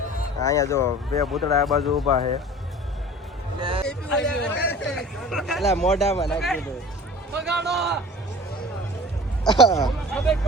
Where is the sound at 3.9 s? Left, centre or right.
Centre.